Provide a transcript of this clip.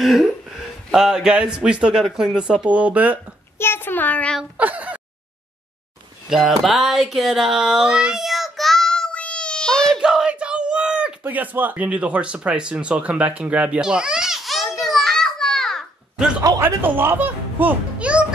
Guys, we still got to clean this up a little bit. Yeah, tomorrow. Goodbye, kiddos. Where are you going? I'm going to work! But guess what? We're going to do the horse surprise soon, so I'll come back and grab you. What? In the lava! There's, oh, I'm in the lava? Whoa. You